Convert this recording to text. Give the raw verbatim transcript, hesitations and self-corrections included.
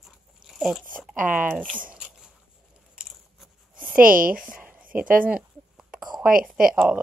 it's as safe. See, it doesn't quite fit all the